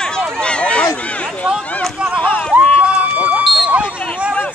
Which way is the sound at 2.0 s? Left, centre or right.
Centre.